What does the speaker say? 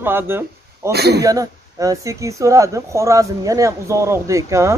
Hozir yana sekin so'radim, Xorazm yana ham uzoqroqda ekan.